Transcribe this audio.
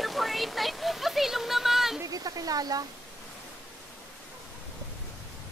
489, pasilong naman! Hindi kita kilala.